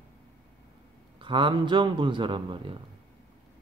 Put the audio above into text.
감정 분사란 말이야.